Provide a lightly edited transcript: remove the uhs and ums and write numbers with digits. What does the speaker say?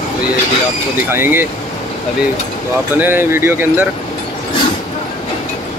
तो ये भी आपको दिखाएंगे अभी, तो आप बने रहें वीडियो के अंदर।